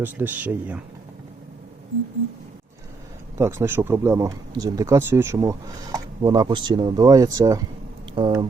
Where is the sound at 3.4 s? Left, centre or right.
Centre.